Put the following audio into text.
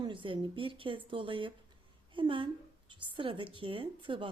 Üzerini bir kez dolayıp hemen şu sıradaki tığ.